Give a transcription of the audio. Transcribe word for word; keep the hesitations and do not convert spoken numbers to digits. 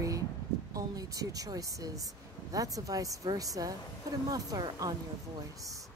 Only two choices. That's a vice versa. Put a muffler on your voice.